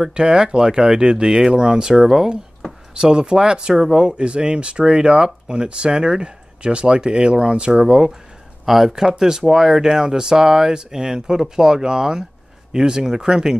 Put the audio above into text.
Tack like I did the aileron servo. So the flap servo is aimed straight up when it's centered, just like the aileron servo. I've cut this wire down to size and put a plug on using the crimping